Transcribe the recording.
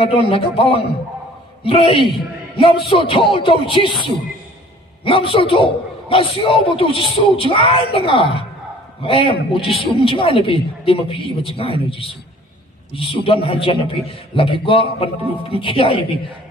Don na ka balang. Hynrei ngam sngewthuh uta u Jisu. Ngam sngewthuh. Nga sngew ba uta u Jisu jngai na nga. Em, u Jisu um jngai na phi. Dei ma phi ba jngai na u Jisu. U Jisu don hajan na phi. La phi kwah ban pynkhia ïa phi,